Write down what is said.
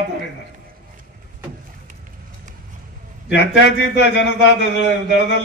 ಮಾತಾಡಿದ್ದಾರೆ. ಜಾತ್ಯತೀತ ಜನತಾ ದಳದಲ್ಲಿ.